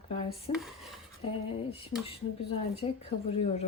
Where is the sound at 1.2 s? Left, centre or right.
Centre.